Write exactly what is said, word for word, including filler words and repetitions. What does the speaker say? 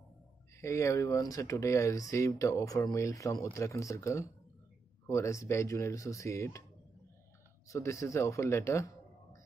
Hey everyone, so today I received the offer mail from Uttarakhand Circle for S B I Junior Associate. So this is the offer letter.